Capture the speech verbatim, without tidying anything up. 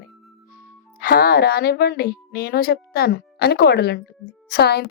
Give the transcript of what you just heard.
హా, రానివ్వండి, నేను చెప్తాను అని కోడలంటుంది. సాయంత్రం.